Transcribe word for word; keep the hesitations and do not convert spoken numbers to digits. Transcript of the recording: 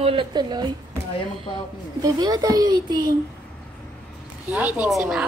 Wala tuloy. Ayaw magpahawak niya. Baby, what are you eating? Are you eating some